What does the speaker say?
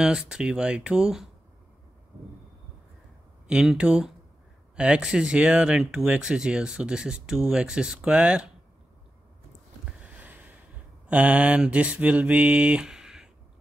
3 by 2 into x is here and 2x is here, so this is 2x square, and this will be